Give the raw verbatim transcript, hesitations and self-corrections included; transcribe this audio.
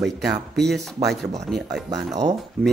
ការពារស្បែករបស់អ្នកឲ្យបានល្អ។